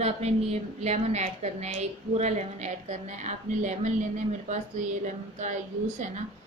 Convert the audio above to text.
आपने lemon add करना है, एक पूरा लेमन ऐड करना है। आपने लेमन लेना है, मेरे पास तो ये लेमन का यूज़ है ना।